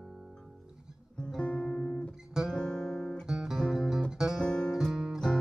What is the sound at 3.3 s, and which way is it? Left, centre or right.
Music, centre.